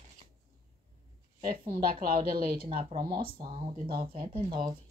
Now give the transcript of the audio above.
Perfume da Cláudia Leitte na promoção de 99.